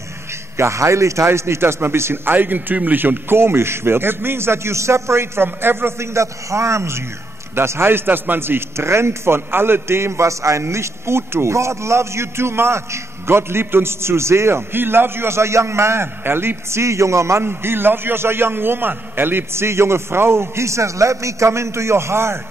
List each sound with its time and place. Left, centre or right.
0.6 s a man's voice: right
2.3 s a man's voice: right
7.5 s a man's voice: right
10.6 s a man's voice: right
14.7 s a man's voice: right
16.8 s a man's voice: right
17.4 s a man's voice: right